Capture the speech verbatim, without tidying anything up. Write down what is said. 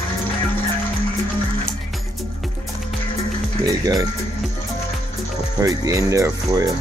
There you go. I'll poke the end out for you.